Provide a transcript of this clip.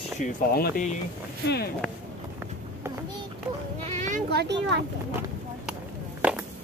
廚房嗰啲。嗯。嗰啲或者。